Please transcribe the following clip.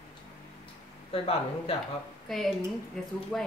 ไก่บ้านนี่แซ่บครับ ไก่อันนี้จะสุกไว